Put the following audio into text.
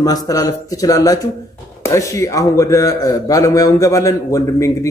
ማስተላለፍ ትችላላችሁ። እሺ፣ አሁን ወደ ባለሙያው እንገባለን። ወንድሜ እንግዲህ።